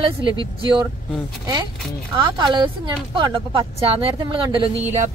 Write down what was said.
Colours ഇല്ലേ, VIBGYOR, ആ colours ഞാൻ ഇപ്പൊ കണ്ടോ. ഇപ്പൊ പച്ച, നേരത്തെ നമ്മൾ കണ്ടല്ലോ നീല.